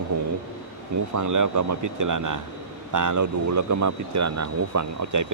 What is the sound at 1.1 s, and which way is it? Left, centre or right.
Speech, right.